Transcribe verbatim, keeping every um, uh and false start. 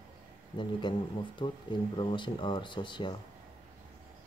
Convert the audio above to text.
Then you can move to in promotion or social.